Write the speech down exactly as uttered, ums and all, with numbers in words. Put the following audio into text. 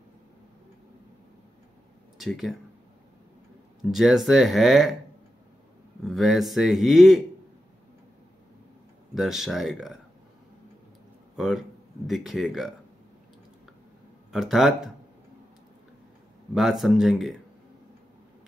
ठीक है, जैसे है वैसे ही दर्शाएगा और दिखेगा। अर्थात बात समझेंगे।